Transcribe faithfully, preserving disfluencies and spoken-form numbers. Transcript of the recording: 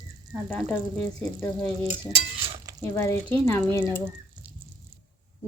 আর ডাঁটাগুলিও সিদ্ধ হয়ে গিয়েছে। এবার এটি নামিয়ে নেব।